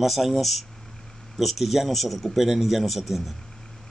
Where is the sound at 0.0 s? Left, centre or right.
Centre.